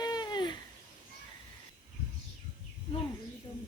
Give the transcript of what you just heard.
นุ่ม